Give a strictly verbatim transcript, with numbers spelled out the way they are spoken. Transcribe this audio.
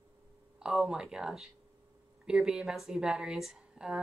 Oh my gosh. B R B, M S D batteries. Uh,